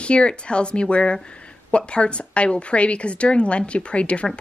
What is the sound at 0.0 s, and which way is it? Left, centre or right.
A woman's voice, left.